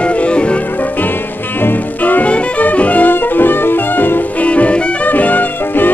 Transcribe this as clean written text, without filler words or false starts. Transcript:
(no speech)